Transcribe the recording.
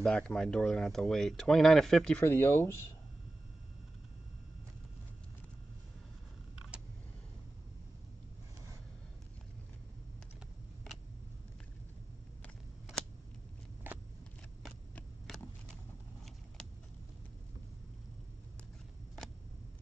Back of my door, they're going to have to wait. 29 of 50 for the O's.